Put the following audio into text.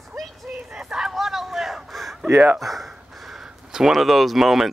Sweet Jesus, I want to live. Yeah. It's one of those moments.